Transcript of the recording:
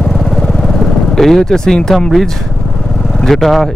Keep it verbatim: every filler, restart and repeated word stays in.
এই হচ্ছে সিংতাম ব্রিজ, যেটা।